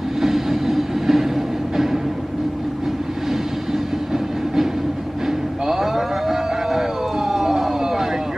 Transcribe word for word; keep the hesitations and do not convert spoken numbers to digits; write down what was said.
Oh, oh my.